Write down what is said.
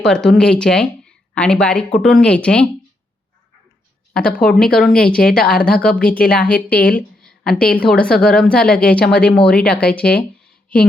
परतून घ्यायचे आहे आणि बारीक कुटून घ्यायचे. आता फोडणी करून घ्यायची आहे. तर अर्धा कप घेतलेला आहे तेल आणि तेल थोडंसं गरम झालं की याच्यामध्ये मोहरी टाकायची आहे, हिंग.